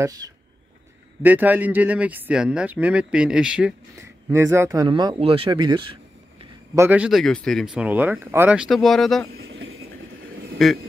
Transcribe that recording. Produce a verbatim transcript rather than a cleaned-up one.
Detaylı incelemek isteyenler Mehmet Bey'in eşi Nezahat Hanım'a ulaşabilir. Bagajı da göstereyim son olarak. Araçta bu arada e,